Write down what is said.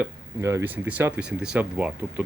80-82. Тобто